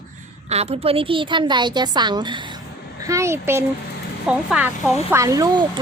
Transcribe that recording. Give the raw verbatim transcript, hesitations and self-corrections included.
อ่าเพื่อนๆพี่ๆท่านใดจะสั่ง ให้เป็นของฝากของขวัญลูก